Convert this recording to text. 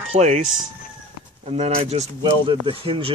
Place, and then I just welded the hinges.